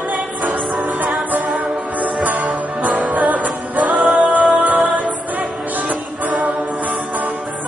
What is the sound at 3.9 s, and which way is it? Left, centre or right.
Music, centre.